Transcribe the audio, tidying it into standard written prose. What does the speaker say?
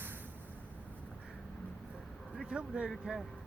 이렇게 하면 돼, 이렇게.